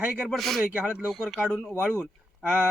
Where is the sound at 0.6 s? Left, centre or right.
Right.